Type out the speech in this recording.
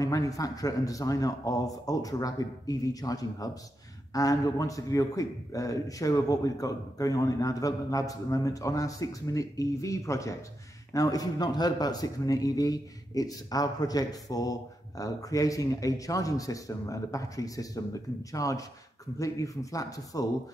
Manufacturer and designer of ultra-rapid EV charging hubs, and I wanted to give you a quick show of what we've got going on in our development labs at the moment on our 6-minute EV project. Now, if you've not heard about 6-minute EV, it's our project for creating a charging system and a battery system that can charge completely from flat to full.